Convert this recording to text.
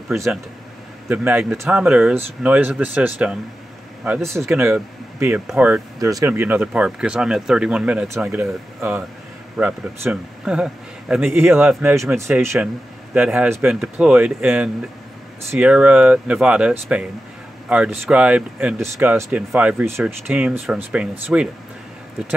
Presented. The magnetometers, noise of the system. This is going to be a part, there's going to be another part because I'm at 31 minutes and I'm going to wrap it up soon. And the ELF measurement station that has been deployed in Sierra Nevada, Spain, are described and discussed in 5 research teams from Spain and Sweden. The